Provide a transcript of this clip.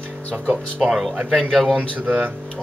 So I've got the spiral. I then go on to the